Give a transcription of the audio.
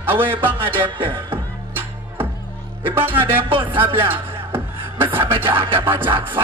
Away bang of them there. The bang of them bust a black. Me say me dog them a jack.